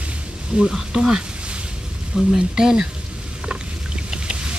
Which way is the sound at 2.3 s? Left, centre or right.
Centre.